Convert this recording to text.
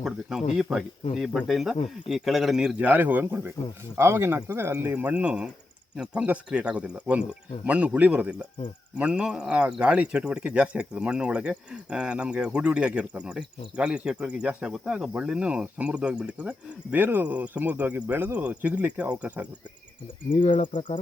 ಕೊಡ್ಬೇಕು ನಾವು ಡೀಪಾಗಿ ಈ ಬಡ್ಡೆಯಿಂದ ಈ ಕೆಳಗಡೆ ನೀರು ಜಾರಿ ಹೋಗಂಗೆ ಕೊಡಬೇಕು. ಆವಾಗ ಏನಾಗ್ತದೆ, ಅಲ್ಲಿ ಮಣ್ಣು ಫಂಗಸ್ ಕ್ರಿಯೇಟ್ ಆಗೋದಿಲ್ಲ. ಒಂದು ಮಣ್ಣು ಹುಳಿ ಬರೋದಿಲ್ಲ. ಮಣ್ಣು ಆ ಗಾಳಿ ಚಟುವಟಿಕೆ ಜಾಸ್ತಿ ಆಗ್ತದೆ. ಮಣ್ಣು ಒಳಗೆ ನಮಗೆ ಹುಡಿ ಹುಡಿಯಾಗಿ ಇರುತ್ತೆ ನೋಡಿ, ಗಾಳಿ ಚಟುವಟಿಕೆ ಜಾಸ್ತಿ ಆಗುತ್ತೆ. ಆಗ ಬಳ್ಳಿನೂ ಸಮೃದ್ಧವಾಗಿ ಬೆಳೀತದೆ, ಬೇರು ಸಮೃದ್ಧವಾಗಿ ಬೆಳೆದು ಚಿಗುರ್ಲಿಕ್ಕೆ ಅವಕಾಶ ಆಗುತ್ತೆ. ನೀವು ಹೇಳೋ ಪ್ರಕಾರ.